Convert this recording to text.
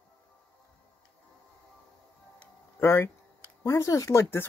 Sorry. Why is this like this?